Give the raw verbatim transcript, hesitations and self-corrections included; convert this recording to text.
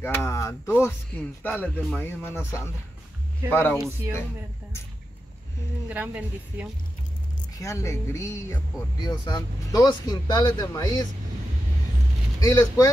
Ah, dos quintales de maíz, hermana Sandra. Qué para bendición, usted. ¿Verdad? Una gran bendición. Qué alegría, por Dios santo. Dos quintales de maíz. Y les cuento.